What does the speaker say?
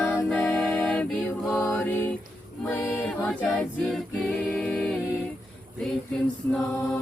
Небі вгорі миготять зірки, тихим сном.